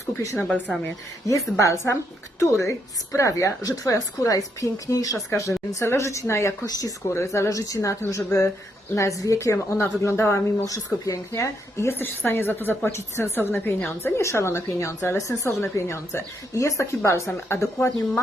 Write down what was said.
Skupię się na balsamie. Jest balsam, który sprawia, że Twoja skóra jest piękniejsza z każdym. Zależy Ci na jakości skóry, zależy Ci na tym, żeby z wiekiem ona wyglądała mimo wszystko pięknie i jesteś w stanie za to zapłacić sensowne pieniądze, nie szalone pieniądze, ale sensowne pieniądze. I jest taki balsam, a dokładnie.